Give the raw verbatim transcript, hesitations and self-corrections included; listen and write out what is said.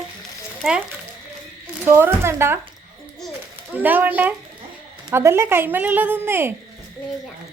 ഏ, ചോറുന്നുണ്ടാ? ഇതാ വേണ്ടേ? അതല്ലേ കൈമലുള്ളതെന്നേ.